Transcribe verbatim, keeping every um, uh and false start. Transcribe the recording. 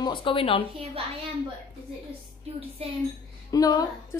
What's going on? Yeah, but I am, but does it just do the same? No,